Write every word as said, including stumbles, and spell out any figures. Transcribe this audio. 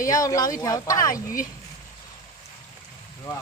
要捞一条大鱼。